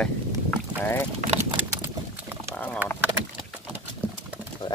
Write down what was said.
Đấy. Quá ngon.